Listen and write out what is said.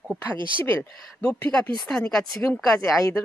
곱하기 11. 높이가 비슷하니까 지금까지 아이들.